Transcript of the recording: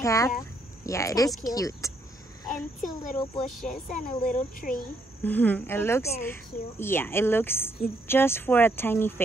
Path. Yeah, it is cute. And two little bushes and a little tree. It looks very cute. Yeah, it looks just for a tiny.